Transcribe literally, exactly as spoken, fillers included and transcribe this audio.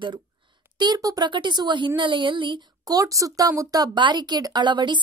ತೀರ್ಪು ಪ್ರಕಟಿಸುವ ಹಿನ್ನೆಲೆಯಲ್ಲಿ ಕೋರ್ಟ್ ಸುತ್ತಮುತ್ತ ಬ್ಯಾರಿಕೇಡ್ ಅಳವಡಿಸಿ.